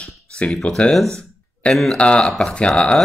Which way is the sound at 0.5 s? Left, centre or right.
Centre.